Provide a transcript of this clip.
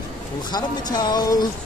Hoe gaat het met jou?